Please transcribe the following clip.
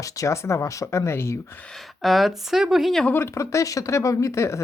час і на вашу енергію. Це богиня говорить про те, що треба вміти.